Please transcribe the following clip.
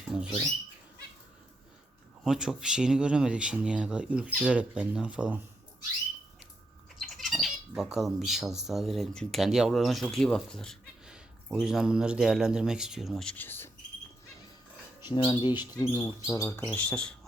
Ondan sonra. Ama çok bir şeyini göremedik şimdiye kadar. Ürktüler hep benden falan. Bakalım, bir şans daha verelim. Çünkü kendi yavrularına çok iyi baktılar. O yüzden bunları değerlendirmek istiyorum açıkçası. Şimdi ben değiştireyim yumurtaları arkadaşlar.